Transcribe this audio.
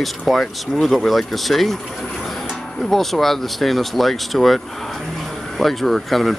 Nice, quiet, and smooth, what we like to see. We've also added the stainless legs to it. Legs were kind of in